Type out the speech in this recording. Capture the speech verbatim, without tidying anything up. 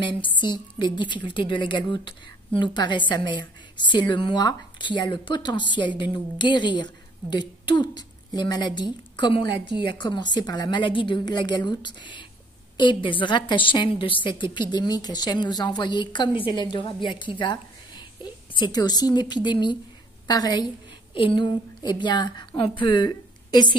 Même si les difficultés de la galoute nous paraissent amères, c'est le mois qui a le potentiel de nous guérir de toutes les maladies, comme on l'a dit, à commencer par la maladie de la galoute, et Bezrat Hashem de cette épidémie qu'Hachem nous a envoyée, comme les élèves de Rabbi Akiva. C'était aussi une épidémie, pareil, et nous, eh bien, on peut essayer.